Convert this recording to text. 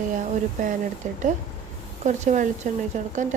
ഒരു പാൻ എടുത്തിട്ട് കുറച്ച് വെളിച്ചെണ്ണ ഒഴിച്ച് കൊടുക്കാം.